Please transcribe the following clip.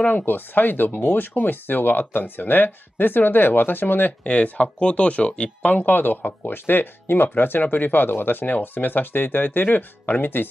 ランクを再度申し込む必要があったんですよね。ですので、私もね、発行当初、一般カードを発行して、今、プラチナプリファード、私ね、お勧めさせていただいている、三井